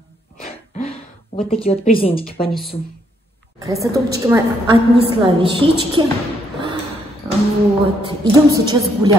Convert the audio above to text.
Вот такие вот презентики понесу. Красотулечки мои, отнесла вещички. Вот. Идем сейчас гулять.